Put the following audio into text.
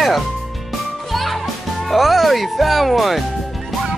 Oh, you found one.